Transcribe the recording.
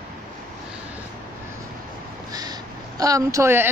Abenteuer.